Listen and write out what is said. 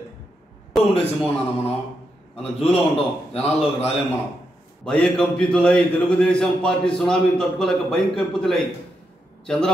ఉండే సింహం నాన్న మనం జూలో ఉంటాం, జనాల్లోకి రాలేం మనం. భయకంపితులై తెలుగుదేశం పార్టీ సునామీని తట్టుకోలేక భయకంపితులై చంద్ర.